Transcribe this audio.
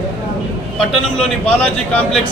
పట్టణంలోని బాలాజీ కాంప్లెక్స్.